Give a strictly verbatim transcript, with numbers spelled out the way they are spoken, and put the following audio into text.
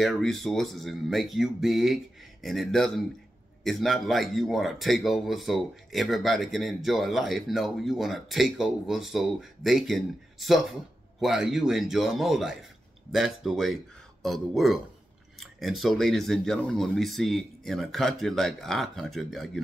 Resources and make you big, and it doesn't, it's not like you want to take over so everybody can enjoy life. No, you want to take over so they can suffer while you enjoy more life. That's the way of the world. And so, ladies and gentlemen, when we see in a country like our country, you